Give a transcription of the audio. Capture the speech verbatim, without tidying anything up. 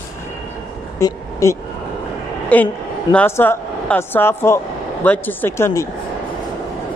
In, in, in Nasa Asafo Wechsekani.